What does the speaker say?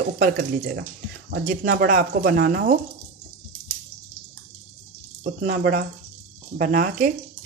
ऊपर कर लीजिएगा और जितना बड़ा आपको बनाना हो उतना बड़ा बना के।